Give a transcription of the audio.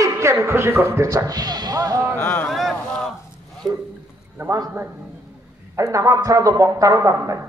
আমি খুশি করতে চাই। নামাজ নাই, আরে নামাজ ছাড়া তো বক্তারও দাম নাই।